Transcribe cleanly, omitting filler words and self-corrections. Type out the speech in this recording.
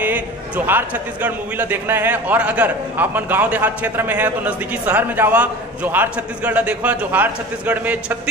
जोहार छत्तीसगढ़ मूवी ला देखना है। और अगर आप मन गांव देहात क्षेत्र में है तो नजदीकी शहर में जावा, जोहार छत्तीसगढ़ ला देखवा। जोहार छत्तीसगढ़ में 36